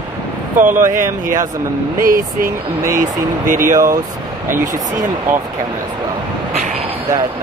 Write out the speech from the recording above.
Follow him, he has some amazing, amazing videos, and you should see him off camera as well.